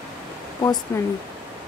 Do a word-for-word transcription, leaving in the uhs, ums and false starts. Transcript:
Postmani.